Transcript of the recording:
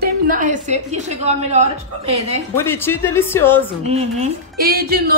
Terminar a receita que chegou a melhor hora de comer, né? Bonitinho e delicioso. Uhum. E de novo.